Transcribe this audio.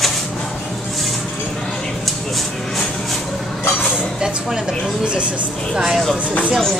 That's one of the Paluzza styles, the Sicilian.